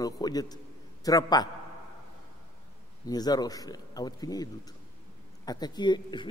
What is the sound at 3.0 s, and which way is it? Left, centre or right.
A man's voice, centre.